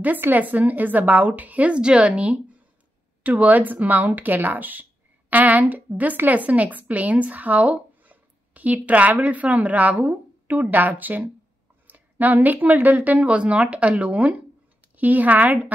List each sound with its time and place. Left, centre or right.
0.0 s a woman's voice: right